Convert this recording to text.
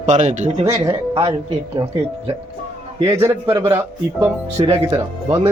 പറഞ്ഞിട്ട് ഇതുവരെ ആരും തിരിച്ചു നോക്കിയിട്ടില്ല. ഏജനറ്റ് പരമ്പര ഇപ്പം ശരിയാക്കി തരാം. വന്ന്.